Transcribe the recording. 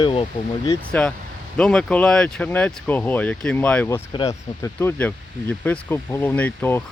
Помоліться до Миколая Чернецького, який має воскреснути тут, як єпископ головний того.